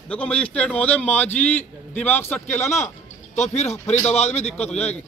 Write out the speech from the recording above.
देखो मजिस्ट्रेट महोदय, माजी दिमाग सटकेला ना तो फिर फरीदाबाद में दिक्कत हो जाएगी।